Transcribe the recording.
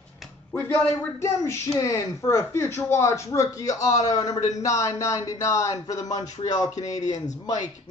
We've got a redemption for a Future Watch rookie auto number to 999 for the Montreal Canadiens, Mike